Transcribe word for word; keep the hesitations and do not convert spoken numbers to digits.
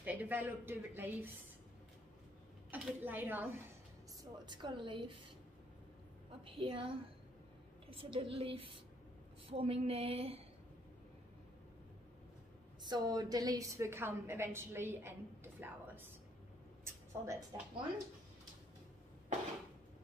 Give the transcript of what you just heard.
They develop the leaves a bit later. So it's got a leaf up here. There's a little leaf forming there. So the leaves will come eventually and the flowers. So that's that one.